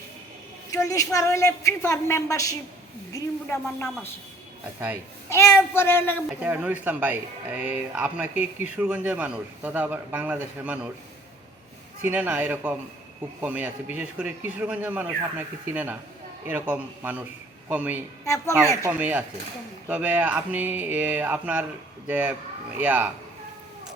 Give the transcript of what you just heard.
40 পার হইলে ফিফার membership Greenwood আমার নাম আছে। তাই? এরপরে হলো। আচ্ছা নুর ইসলাম ভাই, আপনাকে কিশোরগঞ্জের মানুষ তথা আবার বাংলাদেশের মানুষ চিনে না এরকম খুব কমই আছে। বিশেষ করে কিশোরগঞ্জের মানুষ আপনাকে চিনে না এরকম মানুষ কমই হ্যাঁ, কমই আছে। কমই আছে। তবে আপনি আপনার যে ইয়া।